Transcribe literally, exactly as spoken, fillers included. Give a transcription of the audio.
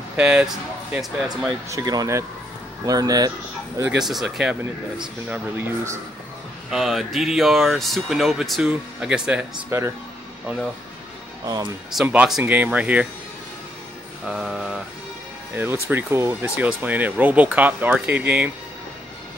Pads, dance pads. I might should get on that, learn that. I guess it's a cabinet that's been not really used. Uh, D D R Supernova two. I guess that's better. I don't know. Um, some boxing game right here. Uh, it looks pretty cool. Vicio's playing it. RoboCop, the arcade game.